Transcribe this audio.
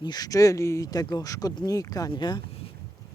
Niszczyli tego szkodnika, nie?